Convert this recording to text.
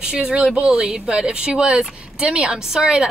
She was really bullied, but if she was, Demi, I'm sorry that